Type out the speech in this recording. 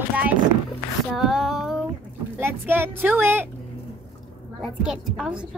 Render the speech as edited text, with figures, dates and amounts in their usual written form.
Guys, so let's get to it. Let's get.